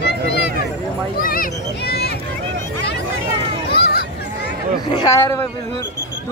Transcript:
यार भाई।